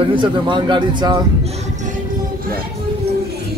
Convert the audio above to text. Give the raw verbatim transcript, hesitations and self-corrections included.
Cărniță de mangalița. Da.